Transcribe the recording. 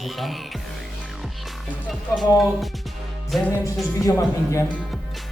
Dodatkowo zajmujemy się też videomappingiem.